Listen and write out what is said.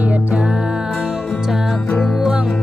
เจ้าจากดวง